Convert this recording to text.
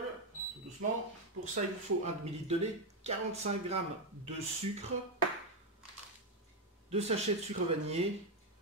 Tout doucement. Pour ça, il vous faut un demi-litre de lait, 45 g de sucre, 2 sachets de sucre vanillé.